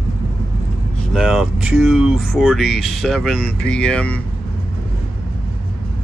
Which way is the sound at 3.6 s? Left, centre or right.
Centre.